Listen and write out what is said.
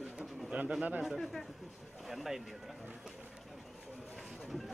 గంటన్నర సార్. ఎండ అయింది కదా.